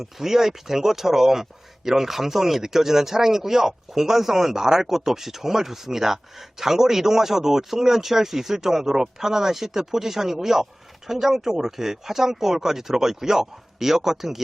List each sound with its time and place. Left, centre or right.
0.0 s speech: centre